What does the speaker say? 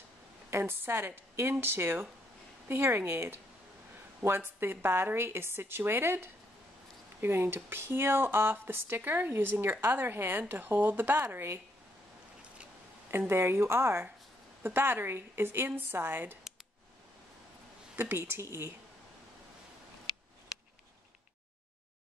and set it into the hearing aid. Once the battery is situated, you're going to peel off the sticker using your other hand to hold the battery. And there you are. The battery is inside the BTE.